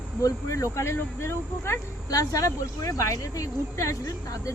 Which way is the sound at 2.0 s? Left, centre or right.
Left.